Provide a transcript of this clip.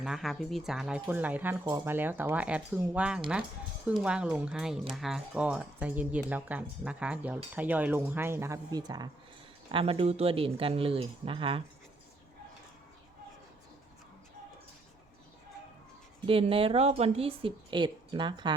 นะคะพี่ๆจ๋าหลายคนหลายท่านขอมาแล้ว แต่ว่าแอดเพิ่งว่างนะเพิ่งว่างลงให้นะคะ ก็ใจเย็นๆแล้วกันนะคะ เดี๋ยวทยอยลงให้นะคะพี่ๆจ๋า มาดูตัวเด่นกันเลยนะคะ เด่นในรอบวันที่ 11 นะคะ